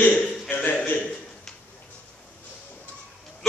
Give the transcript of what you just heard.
Live and let live.